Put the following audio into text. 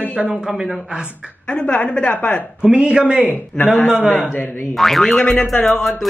Nagtanong kami ng ask. Ano ba? Ano ba dapat? Humingi kami ng mga Jerry. Humingi kami ng tanong on